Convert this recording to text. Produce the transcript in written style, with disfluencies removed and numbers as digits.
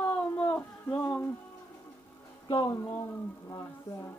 Almost wrong. Going wrong, myself.